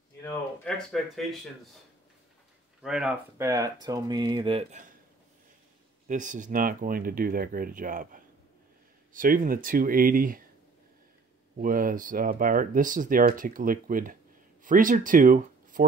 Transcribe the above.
You know, expectations right off the bat tell me that this is not going to do that great a job. So even the 280 was this is the Arctic Liquid Freezer 2,